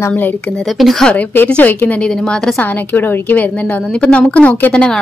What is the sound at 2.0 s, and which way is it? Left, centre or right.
Speech, centre.